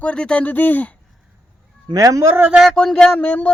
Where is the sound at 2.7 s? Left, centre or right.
Centre.